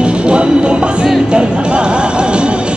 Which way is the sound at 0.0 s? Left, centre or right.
Right.